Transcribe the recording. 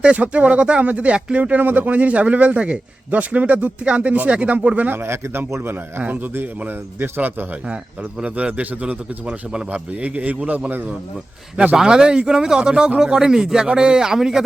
সবচেয়ে বড় কথা, আমরা যদি 1 কিলোমিটারের মধ্যে কোনো জিনিস অ্যাভেলেবেল থাকে, 10 কিলোমিটার দূর থেকে আনতে নিশ্চয়ই একই দাম পড়বে না? মানে একই দাম পড়বে না। এখন যদি মানে দেশ চালাতে হয়, তাহলে মানে দেশের জন্য তো কিছু মানুষ মানে ভাববে এইগুলো মানে না, বাংলাদেশের ইকোনমি তো অতটাও গ্রো করেনি যে করে আমেরিকা।